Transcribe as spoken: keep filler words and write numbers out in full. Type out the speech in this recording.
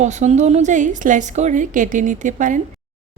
পছন্দ অনুযায়ী স্লাইস করে কেটে নিতে পারেন।